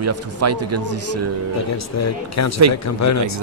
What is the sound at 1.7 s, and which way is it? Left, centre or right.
A man's voice, left.